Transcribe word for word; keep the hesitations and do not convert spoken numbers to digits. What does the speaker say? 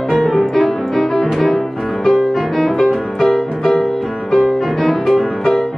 (no speech)